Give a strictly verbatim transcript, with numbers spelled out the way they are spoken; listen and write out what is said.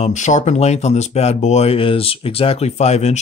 Um, sharpened length on this bad boy is exactly five inches.